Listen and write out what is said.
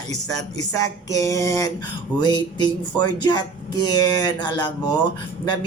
Isa't isa, Ken. Waiting for JathKen. Alam mo,